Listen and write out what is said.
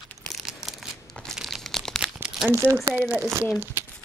I'm so excited about this game.